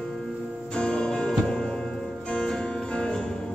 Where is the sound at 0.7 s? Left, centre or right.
Centre.